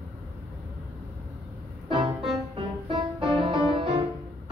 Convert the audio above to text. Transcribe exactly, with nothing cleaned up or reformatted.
(no speech)